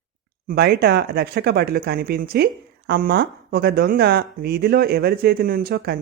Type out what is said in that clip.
బయట రక్షక భటులు కనిపించి, అమ్మ, ఒక దొంగ వీధిలో ఎవరి చేతి నుంచో